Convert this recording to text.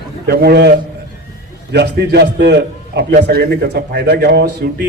त्यामुळं जास्तीत जास्त आपल्या सगळ्यांनी त्याचा फायदा घ्यावा. शेवटी.